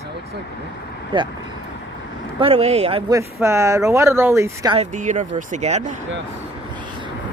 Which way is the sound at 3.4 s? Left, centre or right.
Centre.